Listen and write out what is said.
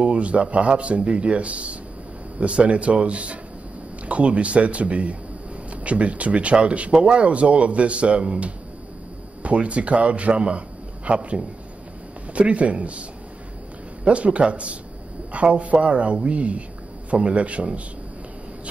That perhaps indeed, yes, the senators could be said to be childish. But why was all of this political drama happening? Three things. Let's look at how far are we from elections.